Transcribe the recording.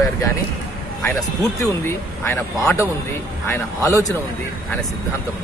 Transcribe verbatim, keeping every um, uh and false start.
కానీ ఆయన స్ఫూర్తి ఉంది, ఆయన పాట ఉంది, ఆయన ఆలోచన ఉంది, ఆయన సిద్ధాంతం ఉంది.